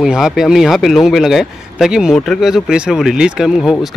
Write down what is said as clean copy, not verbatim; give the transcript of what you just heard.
यहाँ पे हमने यहाँ पे लॉन्ग बेल्ट लगाया ताकि मोटर का जो प्रेशर वो रिलीज कम हो, उसका।